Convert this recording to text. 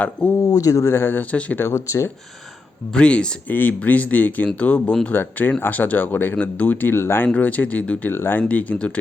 আর ও যে দূরে দেখা যাচ্ছে সেটা হচ্ছে ব্রিজ। এই ব্রিজ দিয়ে কিন্তু বন্ধুরা ট্রেন আসা যাওয়া করে। এখানে দুইটি লাইন রয়েছে, যে দুইটি লাইন দিয়ে কিন্তু ট্রেন।